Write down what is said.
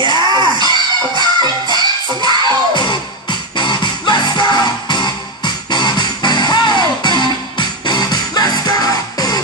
Yeah! Let's go! Let's go!